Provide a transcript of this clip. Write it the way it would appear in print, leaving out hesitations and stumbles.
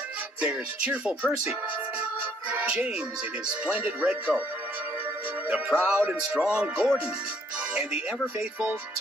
There's cheerful Percy, James in his splendid red coat, the proud and strong Gordon, and the ever faithful.